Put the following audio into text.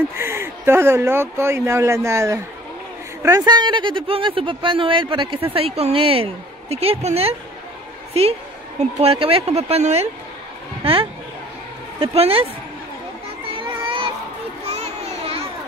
Todo loco y no habla nada. Ranzán, era que te pongas tu Papá Noel para que estés ahí con él. ¿Te quieres poner? ¿Sí? ¿Para que vayas con Papá Noel? ¿Ah? ¿Te pones?